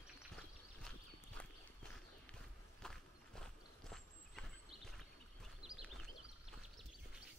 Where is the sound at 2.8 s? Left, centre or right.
Centre.